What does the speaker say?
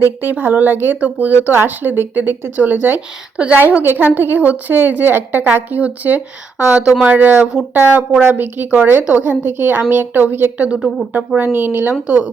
দেখতেই ভালো লাগে। তো পুজো তো আসলে দেখতে দেখতে চলে যায়। তো যাই হোক, এখান থেকে হচ্ছে যে একটা কাকি হচ্ছে তোমার ভুট্টা পোড়া বিক্রি করে। তো ওখান থেকে আমি একটা, অভিক একটা, দুটো ভুট্টা পোড়া নিয়ে নিলাম। তো।